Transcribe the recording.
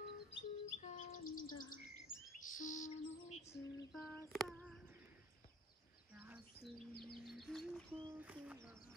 掴んだその翼、休めることは。